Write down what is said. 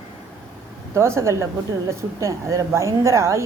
தோசைக்கல்லில் போட்டு நல்லா சுட்டேன். அதில் பயங்கர ஆயில்.